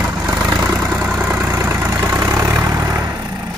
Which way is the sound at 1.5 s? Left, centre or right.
Right.